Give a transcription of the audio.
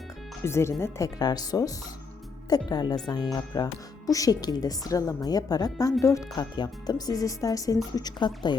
Üzerine tekrar sos, tekrar lazanya yaprağı. Bu şekilde sıralama yaparak ben 4 kat yaptım. Siz isterseniz 3 kat da